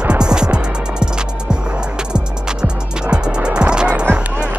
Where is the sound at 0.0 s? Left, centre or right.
Centre.